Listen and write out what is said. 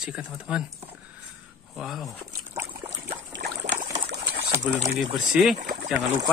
Bersihkan teman-teman. Wow. Sebelum ini bersih, jangan lupa.